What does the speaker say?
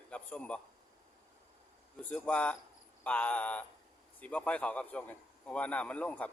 รับชมบ่ รู้สึกว่าป่า สีบ่ค่อยเขาครับช่วงนี้เพราะว่าน้ำมันลงครับ